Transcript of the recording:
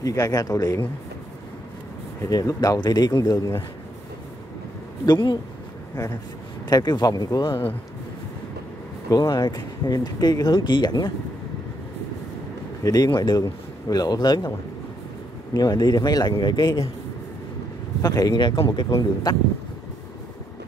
Đi ra ga tàu điện thì lúc đầu thì đi con đường đúng theo cái vòng của cái hướng chỉ dẫn á, thì đi ngoài đường ngoài lộ lớn không à. Nhưng mà đi được mấy lần rồi cái phát hiện ra có một cái con đường tắt.